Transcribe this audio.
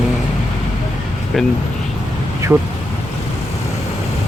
เป็น ชุด